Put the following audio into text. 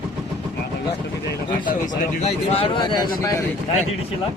आता 20 कमी द्यायला. नाही, 150 रुपये. नाही, 150ला.